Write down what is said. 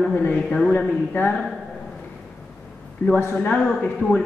De la dictadura militar, lo asolado que estuvo el